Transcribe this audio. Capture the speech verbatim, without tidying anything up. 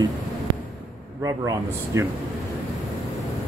Rubber on this unit.